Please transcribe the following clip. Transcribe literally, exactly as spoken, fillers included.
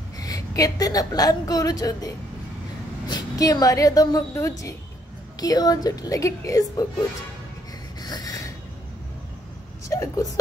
କେତେ ନା ପ୍ଲାନ୍ କରୁଛନ୍ତି। କିଏ ମାରିବା ଧମକ ଦଉଛି, କିଏ ହଜାରଟା ଲେଖେ କେସ୍ ପକଉଛି। ଯାହାକୁ।